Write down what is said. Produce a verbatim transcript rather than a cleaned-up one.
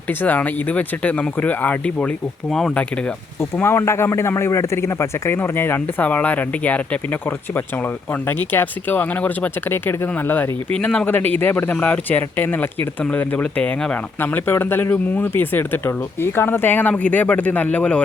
പൊട്ടിച്ചതാണ്. ഇത് വെച്ചിട്ട് നമുക്കൊരു അടിപൊളി ഉപ്പുമാവ് ഉണ്ടാക്കിയെടുക്കാം. ഉപ്പുമാവ് ഉണ്ടാക്കാൻ വേണ്ടി നമ്മൾ ഇവിടെ എടുത്തിരിക്കുന്ന പച്ചക്കറി എന്ന് പറഞ്ഞാൽ രണ്ട് സവാള, രണ്ട് ക്യാരറ്റ്, പിന്നെ കുറച്ച് പച്ചമുളക് ഉണ്ടെങ്കിൽ ക്യാപ്സിക്കോ അങ്ങനെ കുറച്ച് പച്ചക്കറിയൊക്കെ എടുക്കുന്നത് നല്ലതായിരിക്കും. പിന്നെ നമുക്ക് ദേ ഇതേപടി നമ്മുടെ ആ ഒരു ചിരട്ടയിൽ നിന്ന് ഇളക്കിയെടുത്ത് നമ്മൾ ഇതേപോലെ തേങ്ങ വേണം. നമ്മളിപ്പോൾ ഇവിടെ എന്തായാലും ഒരു മൂന്ന് പീസ് എടുത്തിട്ടുള്ളൂ. ഈ കാണുന്ന തേങ്ങ നമുക്ക് ഇതേപടി നല്ലപോലെ.